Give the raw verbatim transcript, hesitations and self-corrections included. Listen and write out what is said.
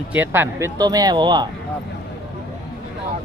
เจ็ดพันเป็นตัวแม่บ่ว่า ครับ.